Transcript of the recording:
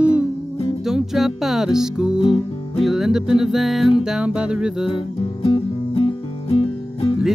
Don't drop out of school, or you'll end up in a van down by the river.